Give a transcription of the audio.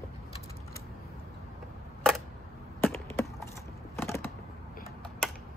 (no speech)